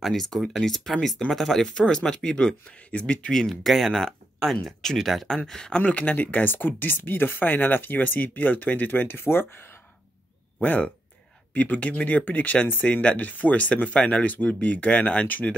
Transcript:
And it's going, and it's promised. The matter of fact, the first match, people, is between Guyana and Trinidad. And I'm looking at it, guys. Could this be the final of EuroCPL 2024? Well, people give me their predictions saying that the four semi-finalists will be Guyana and Trinidad.